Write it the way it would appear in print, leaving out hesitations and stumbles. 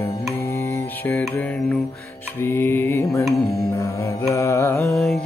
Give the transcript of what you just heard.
Sharanu Srimannarayana.